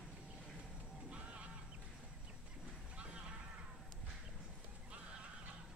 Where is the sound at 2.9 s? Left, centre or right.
Right.